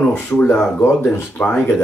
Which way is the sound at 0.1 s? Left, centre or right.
Left.